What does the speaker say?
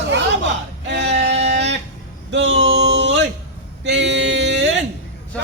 আবার 1 2 3।